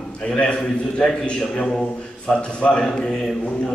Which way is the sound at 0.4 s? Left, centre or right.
Left.